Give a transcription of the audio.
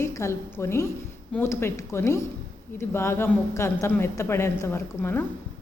కలుపుకొని మూత పెట్టుకొని ఇది బాగా ముక్క అంతా మెత్తపడేంత వరకు మనం.